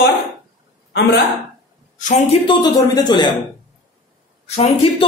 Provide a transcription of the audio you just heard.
আমরা সংক্ষিপ্ত উত্তরধর্মীতে চলে যাব। সংক্ষিপ্ত।